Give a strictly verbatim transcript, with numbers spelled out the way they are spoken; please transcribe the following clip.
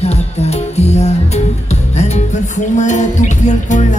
Tía, el perfume de tu piel con la